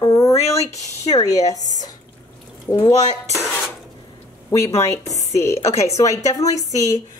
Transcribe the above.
Really curious what we might see. Okay, so I definitely see